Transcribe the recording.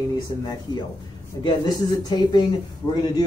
In that heel. Again, this is a taping we're going to do.